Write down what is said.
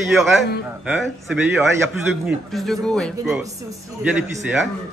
Meilleur, hein ? Hein ? C'est meilleur, hein ? Il y a plus de goût. Plus de goût, oui. Ouais, ouais. Bien épicé, hein ?